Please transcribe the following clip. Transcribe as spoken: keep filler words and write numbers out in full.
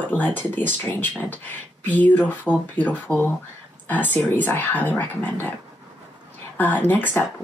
What led to the estrangement. Beautiful, beautiful uh, series. I highly recommend it. Uh, next up,